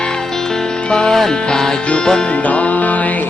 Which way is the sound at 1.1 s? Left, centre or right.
Centre.